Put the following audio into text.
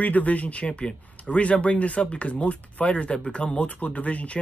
Three division champion. The reason I bring this up because most fighters that become multiple division champions